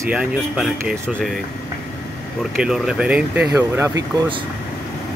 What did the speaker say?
Y años para que eso se dé, porque los referentes geográficos.